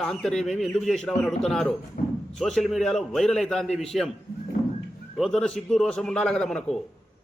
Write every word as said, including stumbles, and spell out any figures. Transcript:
ఆంతర్యం ఏమి, ఎందుకు చేసినావని అడుగుతున్నారు. సోషల్ మీడియాలో వైరల్ అవుతుంది ఈ విషయం. రోజున సిగ్గు రోషం ఉండాలి కదా మనకు.